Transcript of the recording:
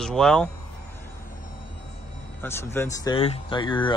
As well. Got some vents there. Got your